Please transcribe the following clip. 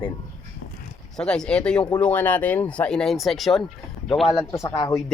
So guys, ito yung kulungan natin sa inahin section. Gawa lang to sa kahoy.